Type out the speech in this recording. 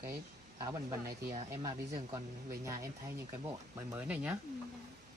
Cái áo bẩn bẩn này thì em mặc đi rừng, còn về nhà em thay những cái bộ mới mới này nhá. Ừ.